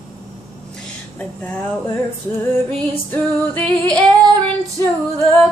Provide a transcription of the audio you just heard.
My power flurries through the air into the